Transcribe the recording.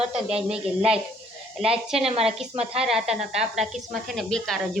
હતો ને ત્યાં જ ગઈ લાઇટ. એટલે આજ છે ને મારા કિસ્મત હારા હતા, નકર આપણા કિસ્મત છે ને બેકાર જ.